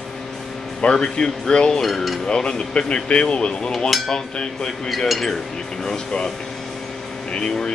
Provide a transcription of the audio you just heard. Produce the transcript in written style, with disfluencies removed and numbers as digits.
Barbecue grill or out on the picnic table with a little 1 pound tank like we got here. You can roast coffee anywhere.